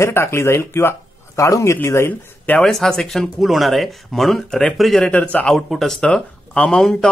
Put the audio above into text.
टाकली जाईल किंवा काढून घेतली जाईल, त्यावेळेस हा सेक्शन कूल होणार आहे. म्हणून रेफ्रिजरेटरचं आउटपुट असतं अमाऊंट.